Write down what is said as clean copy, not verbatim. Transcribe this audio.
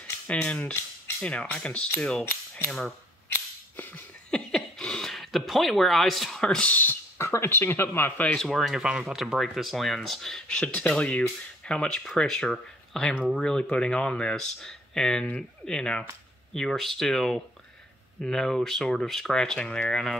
And, you know, I can still hammer. The point where I start scrunching up my face, worrying if I'm about to break this lens, should tell you how much pressure I am really putting on this. And, you know, you are still no sort of scratching there. I know.